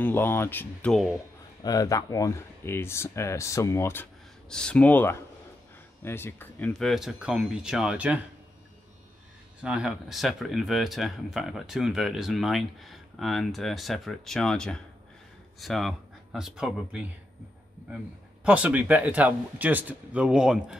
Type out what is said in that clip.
Large door. That one is somewhat smaller. There's your inverter Combi charger. So I have a separate inverter. In fact, I've got two inverters in mine and a separate charger. So that's probably possibly better to have just the one.